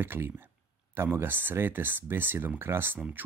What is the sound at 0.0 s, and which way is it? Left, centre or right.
Speech, right.